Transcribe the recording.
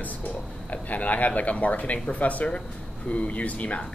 School at Penn, and I had like a marketing professor who used Emacs.